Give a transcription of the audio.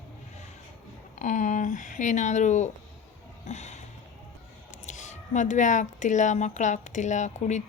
ಏನಾದರೂ ಮದುವೆ ಆಗ್ತಿಲ್ಲ, ಮಕ್ಕಳಾಗ್ತಿಲ್ಲ, ಕುಡಿ.